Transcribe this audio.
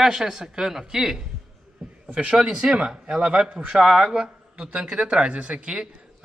Fecha esse cano aqui, fechou ali em cima, ela vai puxar a água do tanque de trás. Esse aqui.